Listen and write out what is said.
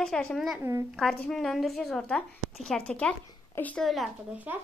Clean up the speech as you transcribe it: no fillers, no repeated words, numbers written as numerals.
Arkadaşlar şimdi kardeşimi döndüreceğiz orada teker teker. İşte öyle arkadaşlar.